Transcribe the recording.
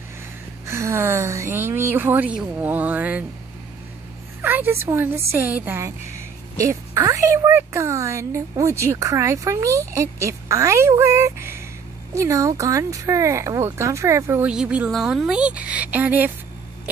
Amy, what do you want? I just wanted to say that if I were gone, would you cry for me? And if I were, you know, gone forever, will you be lonely? And if